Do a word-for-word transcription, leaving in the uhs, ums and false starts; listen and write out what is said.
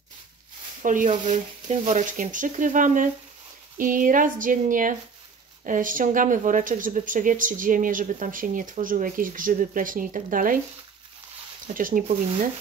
Foliowy tym woreczkiem przykrywamy i raz dziennie ściągamy woreczek, żeby przewietrzyć ziemię, żeby tam się nie tworzyły jakieś grzyby, pleśnie i tak dalej. Chociaż nie powinny.